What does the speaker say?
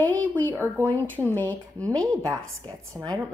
Today we are going to make May baskets, and I don't